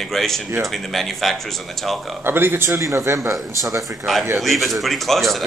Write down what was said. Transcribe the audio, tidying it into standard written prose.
Integration between the manufacturers and the telco. I believe it's early November in South Africa. I believe it's pretty close to that.